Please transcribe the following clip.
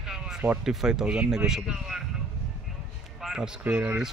45,000 negotiable. Per square yard is.